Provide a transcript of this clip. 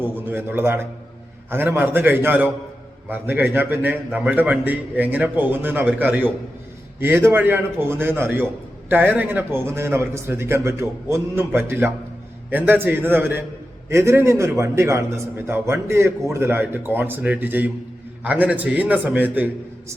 പോകുന്നു എന്നുള്ളതാണ്. അങ്ങനെ മറന്നു കഴിഞ്ഞാലോ? മറന്നു കഴിഞ്ഞാൽ പിന്നെ നമ്മളുടെ വണ്ടി എങ്ങനെ പോകുന്നതെന്ന് അവർക്കറിയോ? ഏത് വഴിയാണ് പോകുന്നതെന്ന് അറിയോ? ടയർ എങ്ങനെ പോകുന്നതെന്ന് അവർക്ക് ശ്രദ്ധിക്കാൻ പറ്റുമോ? ഒന്നും പറ്റില്ല. എന്താ ചെയ്യുന്നത് അവര്? എതിരെ നിന്നൊരു വണ്ടി കാണുന്ന സമയത്ത് ആ വണ്ടിയെ കൂടുതലായിട്ട് കോൺസെൻട്രേറ്റ് ചെയ്യും. അങ്ങനെ ചെയ്യുന്ന സമയത്ത്